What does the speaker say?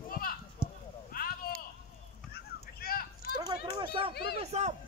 Тръгвай, тръгвай сам, тръгвай сам!